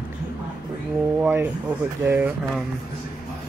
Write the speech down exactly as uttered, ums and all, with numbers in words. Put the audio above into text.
Right over there. Um.